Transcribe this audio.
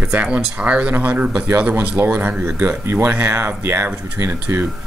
If that one's higher than 100, but the other one's lower than 100, you're good. You want to have the average between the two.